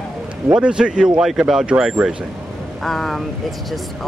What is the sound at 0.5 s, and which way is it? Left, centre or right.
Speech, centre.